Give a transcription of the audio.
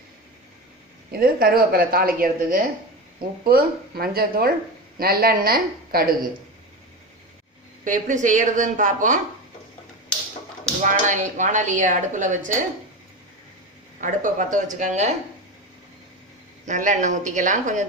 இது கருவேப்பிலை தாளிக்கிறதுக்கு, உப்பு, மஞ்சத்தூள், நல்லெண்ணெய், கடுகு. இப்போ எப்படி செய்கிறதுன்னு பார்ப்போம். வாணலியை அடுப்பில் வச்சு அடுப்பை பற்ற வச்சுக்கோங்க. நல்லெண்ணெய் ஊற்றிக்கலாம். கொஞ்சம்.